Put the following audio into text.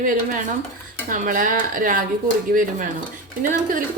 വരും വേണം, നമ്മളെ രാഗി കുറുകി വരും വേണം. ഇനി നമുക്കിതിലേക്ക്